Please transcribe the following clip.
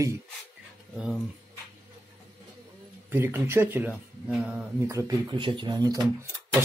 Переключателя, микропереключателя, они там.